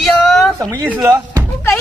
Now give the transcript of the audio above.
呀，什么意思啊？不给。